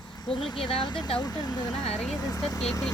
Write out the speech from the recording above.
உங்களுக்கு ஏதாவது டவுட் இருந்ததுன்னா நிறைய சிஸ்டர் கேட்குறீங்க.